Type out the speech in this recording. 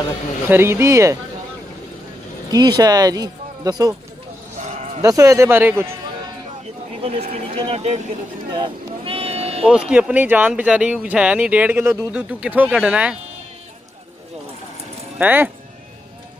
खरीदी है। ਕੀ ਸ਼ੈ है जी? ਦੱਸੋ, ਦੱਸੋ ਇਹਦੇ ਬਾਰੇ कुछ। ये तकरीबन इसके नीचे ना 1.5 किलो दूध है। और उसकी अपनी जान बेचारी कुछ है नहीं, 1.5 किलो दूध ਤੂੰ ਕਿੱਥੋਂ ਕੱਢਣਾ ਹੈ, हैं?